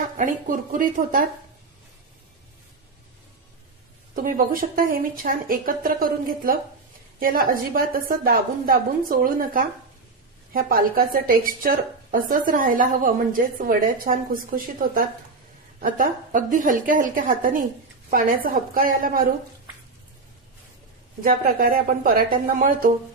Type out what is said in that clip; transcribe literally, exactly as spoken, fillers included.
आणि कुरकुरीत होतात. तुम्ही बघू शकता, हे मी छान एकत्र करून घेतलं. याला अजिबात असं दाबून दाबून चोळू नका. ह्या पालकाचं टेक्स्चर असंच राहायला हवं, म्हणजेच वड्या छान खुसखुशीत होतात. आता अगदी हलक्या हलक्या हाताने पाण्याचा हपका याला मारू, ज्या प्रकारे आपण पराठ्यांना मळतो.